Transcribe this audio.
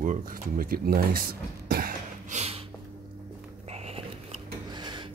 Work to make it nice.